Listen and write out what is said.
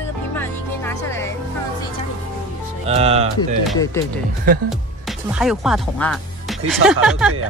这个平板你可以拿下来放到自己家里去也是。啊，对对对对对。怎么还有话筒啊？可以唱卡拉 OK 啊。